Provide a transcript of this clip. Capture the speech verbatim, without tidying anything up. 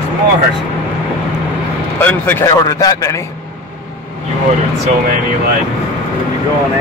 More. I didn't think I ordered that many. You ordered so many, like... When you go on.